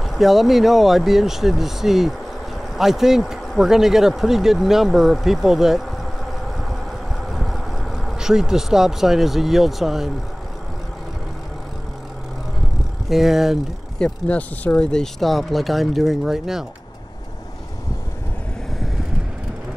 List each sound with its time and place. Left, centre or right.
0.0 s speech: centre
7.2 s vehicle: centre
8.2 s speech: centre
13.1 s speech: centre
13.9 s speech: centre